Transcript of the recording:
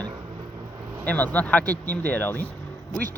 En azından hak ettiğim değeri alayım. Bu iş.